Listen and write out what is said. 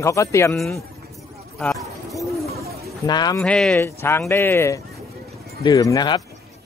เขาก็เตรียม น้ำให้ช้างได้ ดื่มนะครับ